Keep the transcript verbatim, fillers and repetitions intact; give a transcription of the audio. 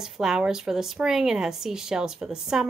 Flowers for the spring, it has seashells for the summer.